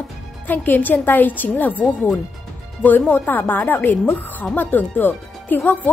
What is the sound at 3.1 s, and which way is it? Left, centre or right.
A woman's voice, left.